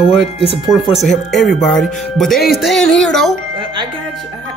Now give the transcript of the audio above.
What? It's important for us to help everybody, but they ain't staying here though. I got you.